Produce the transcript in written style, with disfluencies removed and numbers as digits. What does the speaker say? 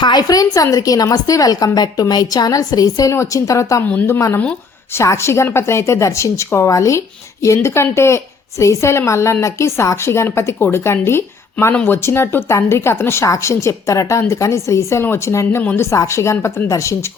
Hi friends, అందరికీ నమస్తే. Welcome back to my channel. Srisailam వచ్చిన తర్వాత ముందు మనము సాక్షి గణపతిని అయితే దర్శించుకోవాలి. ఎందుకంటే శ్రీశైలం మల్లన్నకి సాక్షి గణపతి కొడుకండి. మనం వచ్చినట్టు తండ్రికి అతను సాక్ష్యం చెప్తారట. అందుకని శ్రీశైలం వచ్చిన వెంటనే ముందు సాక్షి గణపతిని దర్శించుకోవాలి.